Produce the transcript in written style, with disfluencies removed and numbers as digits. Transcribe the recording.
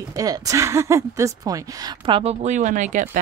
It at this point. Probably when I get back.